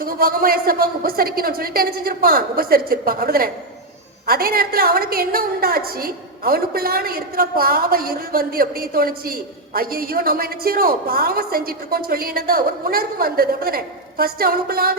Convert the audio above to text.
சுகபோகமா ஏசப்பாவை உபசரிக்கணும்னு சொல்லிட்டு என்ன செஞ்சிருப்பான்? உபசரிச்சிருப்பான். அப்படிதானே? அதே நேரத்துல அவனுக்கு என்ன உண்டாச்சு? அவனுக்குள்ளான இருக்கிற பாவ இருள் வந்து எப்படி தோணுச்சு? ஐயோ நம்ம என்ன செய்யறோம், பாவம் செஞ்சிட்டு இருக்கோம்னு சொல்லி என்னதான் ஒரு உணர்வு வந்தது. அப்படிதானே? ஃபர்ஸ்ட் அவனுக்குள்ளான